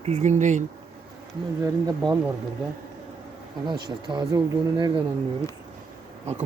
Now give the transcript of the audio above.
Düzgün değil. Ama üzerinde bal var burada. Arkadaşlar, taze olduğunu nereden anlıyoruz? Bakın.